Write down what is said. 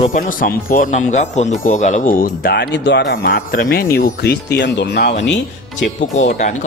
కృపను సంపూర్ణంగా పొందుకోగలవు. దాని ద్వారా మాత్రమే నీవు క్రీస్తు యందు ఉన్నావని చెప్పుకోవటానికి.